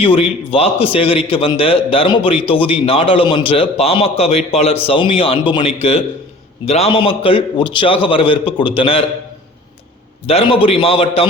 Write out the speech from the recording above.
யூரில் வாக்கு சேகரிக்க வந்த தருமபுரி தொகுதி நாடாளுமன்ற பாமக வேட்பாளர் சௌமியா அன்புமணிக்கு கிராம மக்கள் உற்சாக வரவேற்பு கொடுத்தனர். தருமபுரி மாவட்டம்